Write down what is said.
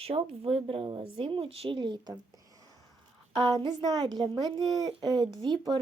Що б вибрала, зиму чи літо? Не знаю, для мене дві пори.